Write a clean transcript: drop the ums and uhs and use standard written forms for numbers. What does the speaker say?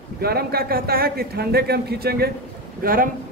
गरम का कहता है कि ठंडे के हम खींचेंगे, गरम।